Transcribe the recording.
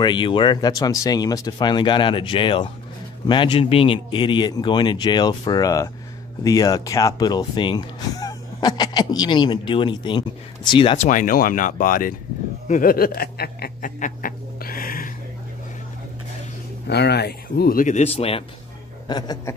Where you were. That's what I'm saying. You must have finally got out of jail. Imagine being an idiot and going to jail for the Capitol thing. You didn't even do anything. See, that's why I know I'm not botted. All right. Ooh, look at this lamp.